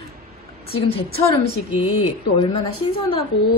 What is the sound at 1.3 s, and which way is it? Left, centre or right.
A woman's voice, centre.